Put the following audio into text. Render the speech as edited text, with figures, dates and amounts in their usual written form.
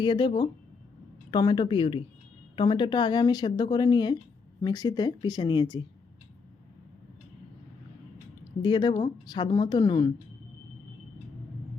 দিয়ে দেব tomato puree. টমেটোটা আগে আমি সেদ্ধ করে নিয়ে মিক্সিতে পিষে নিয়েছি। দিয়ে দেব স্বাদ মতো নুন।